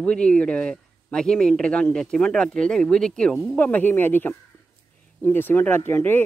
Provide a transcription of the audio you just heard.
விபூதியோட மகிமை இன்று தான். இந்த சிவன் ராத்திரியில் தான் விபூதிக்கு ரொம்ப மகிமை அதிகம். இந்த சிவன் ராத்திரி அன்று.